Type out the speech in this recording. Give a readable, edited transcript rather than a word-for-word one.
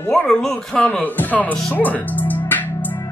Water look kind of short.